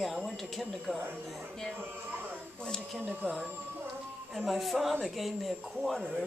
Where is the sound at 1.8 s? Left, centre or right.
Right.